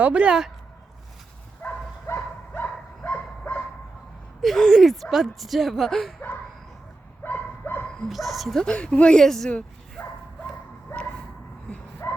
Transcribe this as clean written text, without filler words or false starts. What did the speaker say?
Dobra. Spadł z drzewa. Widzicie to? O Jezu.